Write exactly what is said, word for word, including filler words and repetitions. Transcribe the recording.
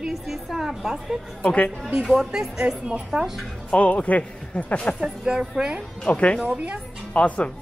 This is a basket. Okay. Bigotes es mustache. Oh, okay. This is girlfriend. Okay. Novia. Awesome.